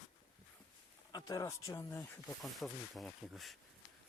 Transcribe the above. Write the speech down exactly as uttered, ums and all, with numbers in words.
A teraz ciągnę chyba kątownika jakiegoś.